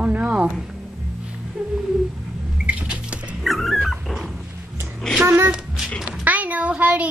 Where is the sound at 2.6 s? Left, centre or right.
Right.